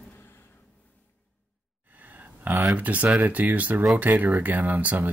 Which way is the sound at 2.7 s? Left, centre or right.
Right.